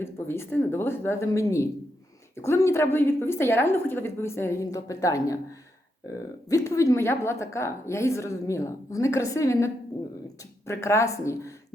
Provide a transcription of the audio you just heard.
Відповісти, не довелося відповідати мені. І коли мені треба було відповісти, я реально хотіла відповісти їм до питання. Відповідь моя була така, я її зрозуміла. Вони красиві, не прекрасні.